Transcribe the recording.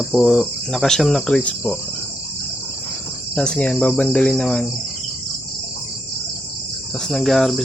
Po, nakasyam na crates po. Tapos ngayon, babandalin naman. Tapos nag-harvest.